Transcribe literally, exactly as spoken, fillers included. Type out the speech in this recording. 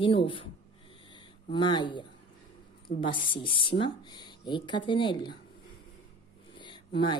Di nuovo maglia bassissima e catenella, maglia.